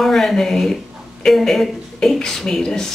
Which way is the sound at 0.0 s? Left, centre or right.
Centre.